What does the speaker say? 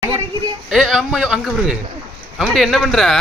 ஏ அம்மா, அங்க பாருங்க. அம்முட்டி என்ன பண்ற?